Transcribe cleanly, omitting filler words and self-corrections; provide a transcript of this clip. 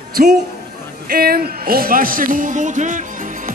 2, 1, og vær så god, god tur!